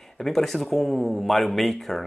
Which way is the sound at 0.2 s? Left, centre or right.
Centre.